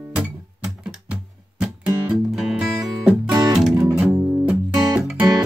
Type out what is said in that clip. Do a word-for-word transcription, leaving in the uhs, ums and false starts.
(no speech)